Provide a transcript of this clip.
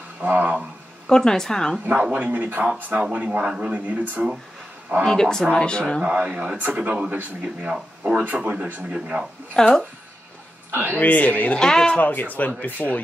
God knows how. Not winning many comps, not winning what I really needed to. He looks emotional. It took a double eviction to get me out, or a triple eviction to get me out. Oh. Really? The bigger targets went before.